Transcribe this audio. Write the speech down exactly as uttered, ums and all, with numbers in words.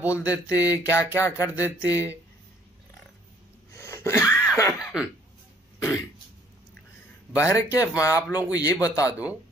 बोल देते, क्या क्या कर देते। बहरकेफ मैं आप लोगों को ये बता दूं।